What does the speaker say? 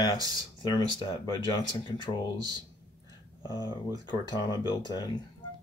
Gas thermostat by Johnson Controls with Cortana built in.